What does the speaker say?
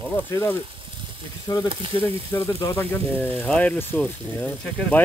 Vallahi Seyit abi 2 senedir Türkiye'den, 2 senedir dağdan gelmiyor. Hayırlısı olsun ya. Çekerim.